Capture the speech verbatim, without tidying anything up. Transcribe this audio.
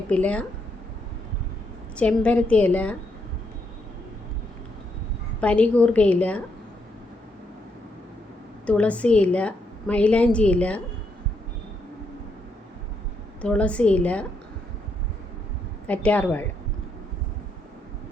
വേപ്പില, ചെമ്പരത്തി ഇല, പനികൂർക്കയില, തുളസിയില, മൈലാഞ്ചിയില, തുളസിയില, കറ്റാർവാഴ.